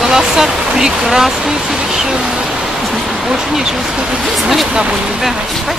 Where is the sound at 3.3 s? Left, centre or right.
Centre.